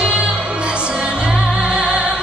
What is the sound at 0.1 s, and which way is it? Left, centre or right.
Music, right.